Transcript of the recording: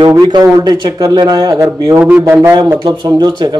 का voltage check कर लेना है। अगर BOB बन रहा है मतलब समझो सेकंड।